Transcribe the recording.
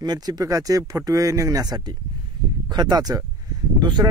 मिरची पिकाचे फुटवे निघण्यासाठी खताचं. दुसरं.